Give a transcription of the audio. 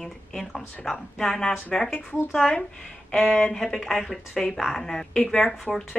In Amsterdam. Daarnaast werk ik fulltime en heb ik eigenlijk twee banen. Ik werk voor